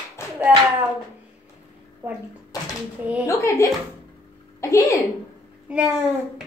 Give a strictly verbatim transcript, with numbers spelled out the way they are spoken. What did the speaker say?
Um, what did you say? Look at this. Again. No.